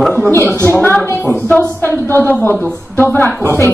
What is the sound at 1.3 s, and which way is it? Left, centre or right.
Speech, left.